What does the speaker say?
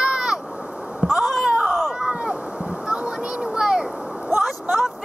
Oh! Hey, going anywhere. Wash my